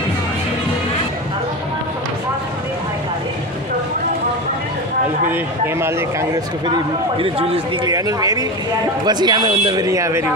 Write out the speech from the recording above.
अहिले फेरि एमाले काङ्ग्रेसको फेरि जुलुस निक्ल्यो हेर्नुहोस्, फेरि बसिरहनु हुन्छ फेरि यहाँ फेरि।